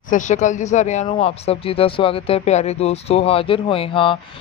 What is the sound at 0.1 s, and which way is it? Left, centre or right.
Speech, left.